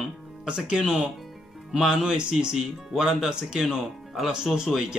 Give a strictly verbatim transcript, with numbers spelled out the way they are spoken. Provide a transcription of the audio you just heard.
Asa keno mano e sisi waranta se keno ala soso e.